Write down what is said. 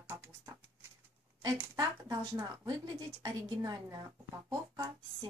Капуста. Это так должна выглядеть оригинальная упаковка.